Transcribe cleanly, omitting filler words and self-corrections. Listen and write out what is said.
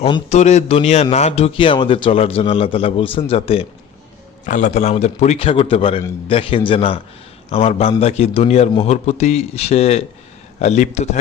অন্তরে দুনিয়া না ঢুকিয়ে আমাদের চলার জন্য আল্লাহ তাআলা বলছেন, যাতে আল্লাহ তাআলা আমাদের পরীক্ষা করতে পারেন, দেখেন যে না, আমার বান্দা কি দুনিয়ার মোহর প্রতি সে লিপ্ত থাকে।